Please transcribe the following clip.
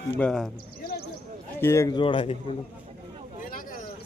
बर, ही एक जोड आहे.